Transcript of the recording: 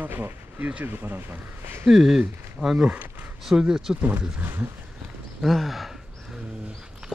なんか YouTube かなんか。ええ、それでちょっと待ってくださいね。あ。